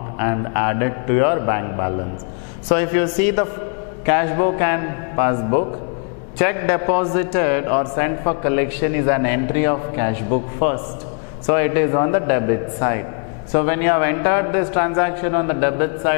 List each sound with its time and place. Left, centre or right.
0.2 s a man's voice: centre